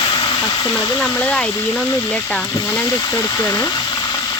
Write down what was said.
പച്ചമുളക് നമ്മൾ അരിയണമൊന്നുമില്ല കേട്ടോ, അങ്ങനെ അങ്ങട് ഇട്ട് കൊടുക്കുകയാണ്.